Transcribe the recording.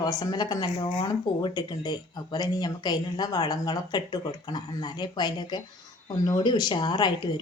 റോസമ്മലൊക്കെ നല്ലോണം പൂവിട്ടിട്ടുണ്ട്. അതുപോലെ ഇനി നമുക്ക് അതിനുള്ള വളങ്ങളൊക്കെ ഇട്ട് കൊടുക്കണം. എന്നാലേ ഇപ്പോൾ അതിന്റെയൊക്കെ ഒന്നുകൂടി ഉഷാറായിട്ട് വരും.